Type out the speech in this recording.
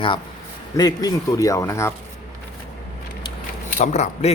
ครับ เลขวิ่งตัวเดียวนะครับ สำหรับเลข